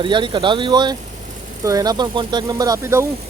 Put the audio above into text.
વરિયાળી કઢાવવી હોય તો એના પણ કોન્ટેક્ટ નંબર આપી દઉં.